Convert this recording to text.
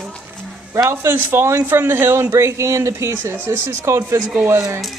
Ralph is falling from the hill and breaking into pieces. This is called physical weathering.